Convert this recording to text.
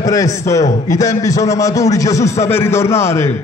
Presto, i tempi sono maturi, Gesù sta per ritornare.